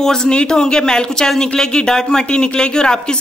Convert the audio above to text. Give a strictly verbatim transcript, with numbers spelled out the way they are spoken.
Pores NEET होंगे, मैल कुचैल निकलेगी, dirt मट्टी निकलेगी और आपकी।